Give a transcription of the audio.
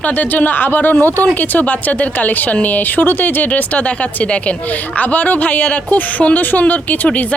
আপনাদের জন্য আবারও নতুন কিছু বাচ্চাদের কালেকশন নিয়ে। শুরুতেই যে ড্রেসটা দেখাচ্ছি দেখেন, আবারও ভাইয়ারা খুব সুন্দর সুন্দর কিছু ডিজাইন।